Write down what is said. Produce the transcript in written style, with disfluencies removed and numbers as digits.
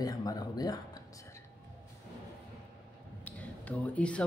हमारा हो गया आंसर। तो इस सब।